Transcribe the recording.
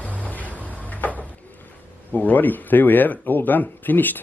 Alrighty, there we have it, all done, finished.